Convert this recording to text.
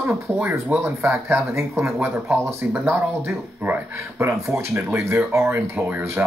Some employers will, in fact, have an inclement weather policy, but not all do. Right. But unfortunately, there are employers out.